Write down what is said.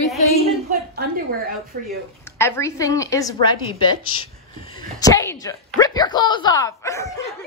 I even put underwear out for you. Everything is ready, bitch. Change! Rip your clothes off!